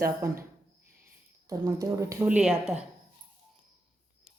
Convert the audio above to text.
आपण. तर मग तेवढं ठेवली आता.